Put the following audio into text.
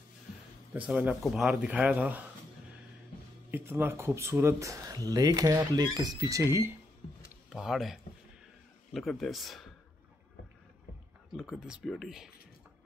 जैसा मैंने आपको बाहर दिखाया था, इतना खूबसूरत लेक है और लेक के पीछे ही पहाड़ है। Look at this, look at this beauty.